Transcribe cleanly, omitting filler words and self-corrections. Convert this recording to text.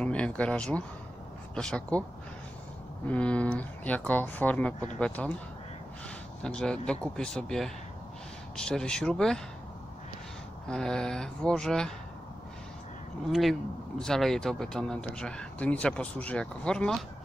Miałem w garażu, w plaszaku, jako formę pod beton. Także dokupię sobie 4 śruby, włożę i zaleję to betonem, także donica posłuży jako forma.